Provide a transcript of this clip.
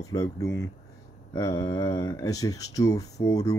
Of leuk doen. En zich stoer voordoen.